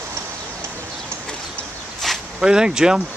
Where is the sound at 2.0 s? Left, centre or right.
Centre.